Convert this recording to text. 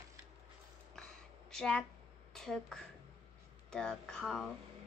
Jack took the cow.